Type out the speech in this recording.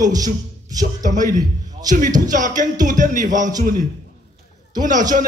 Sup sup ta mai ni. Chumi thuchah kengtute an nih vang chu ni. Tunah chuan.